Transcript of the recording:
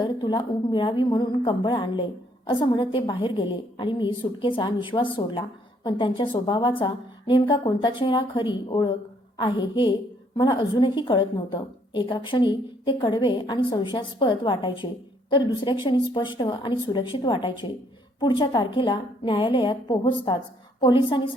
तुला ऊब मिळावी म्हणून कंबळ आणले, असं म्हणत ते बाहेर गेले आणि मी सुटकेचा निश्वास सोडला. पण त्यांच्या स्वभावाचा नेमका कोणता चेहरा खरी ओळख आहे हे मला अजूनही कळत नव्हतं. एका क्षणी ते कडवे आणि संशयास्पद वाटायचे, तर दुसऱ्या क्षणी स्पष्ट आणि सुरक्षित वाटायचे. पुढच्या तारखेला न्यायालयात पोहोचताच पोलिसांनी.